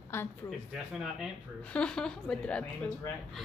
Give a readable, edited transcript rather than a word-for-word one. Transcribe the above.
Ant proof. It's definitely not ant proof. But rat proof. It's rat proof.